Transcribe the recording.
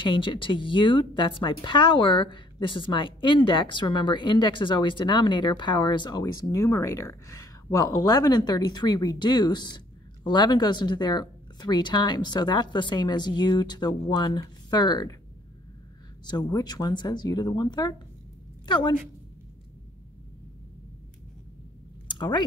Change it to u. That's my power. This is my index. Remember, index is always denominator, power is always numerator. Well, 11 and 33 reduce. 11 goes into there 3 times. So that's the same as u to the 1/3. So which one says u to the 1/3? That one. All right.